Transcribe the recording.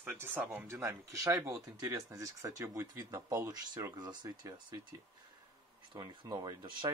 Кстати, сабом динамики шайба. Вот интересно, здесь, кстати, ее будет видно получше, Серега, засвети, освети, что у них новая идет шайба.